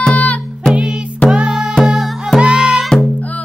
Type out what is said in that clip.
Preschool alert!